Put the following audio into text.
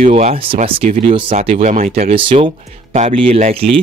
Videyo a, se paske videyo sa te vrèman enterese w. Pa bliye like li.